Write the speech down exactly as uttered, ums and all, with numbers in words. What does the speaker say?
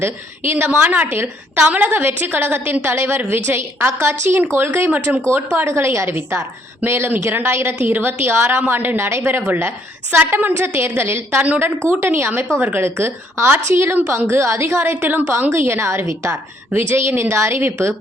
இந்த மாநாட்டில் தமிழக வெற்றிக் கழகத்தின் தலைவர் விஜய் அக்கட்சியின் கொள்கை மற்றும் கோட்பாடுகளை அறிவித்தார். மேலும் இரண்டாயிரத்தி இருபத்தி ஆறாம் ஆண்டு நடைபெறவுள்ள சட்டமன்ற தேர்தலில் தன்னுடன் கூட்டணி அமைப்பவர்களுக்கு ஆட்சியிலும் பங்கு, அதிகாரத்திலும் பங்கு என அறிவித்தார். விஜயின் இந்த அறிவிப்பு.